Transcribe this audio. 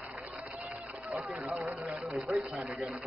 Okay, now we're into that little break time again.